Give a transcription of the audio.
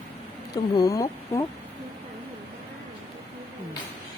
ตุ้มหูมุกมุก